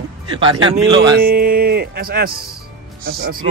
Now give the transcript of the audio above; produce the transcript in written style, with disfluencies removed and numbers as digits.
Varian ini Mas. SS. SS.